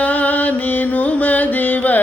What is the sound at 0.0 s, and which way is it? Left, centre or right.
Music, left.